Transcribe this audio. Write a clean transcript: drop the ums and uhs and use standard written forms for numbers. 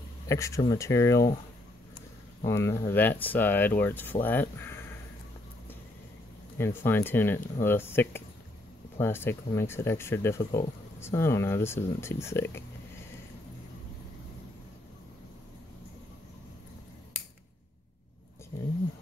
Extra material on that side where it's flat and fine tune it. The thick plastic makes it extra difficult. So I don't know, this isn't too thick. Okay.